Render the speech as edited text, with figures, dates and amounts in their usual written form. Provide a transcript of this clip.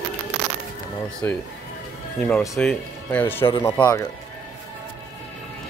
My receipt. Need my receipt? I think I just shoved it in my pocket.